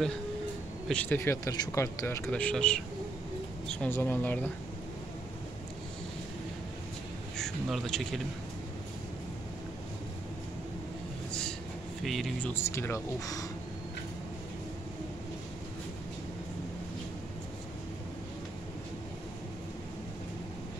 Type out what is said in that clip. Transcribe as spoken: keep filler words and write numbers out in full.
Peçete fiyatları çok arttı arkadaşlar son zamanlarda. Şunları da çekelim. Evet. Fairy yüz otuz iki lira. Of.